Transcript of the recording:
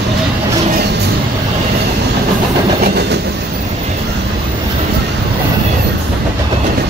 (no speech)